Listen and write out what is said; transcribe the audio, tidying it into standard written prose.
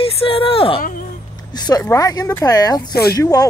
He set up. So right in the path. So as you walk